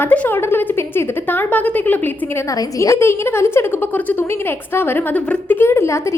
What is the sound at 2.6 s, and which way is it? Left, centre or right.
A woman's voice, left.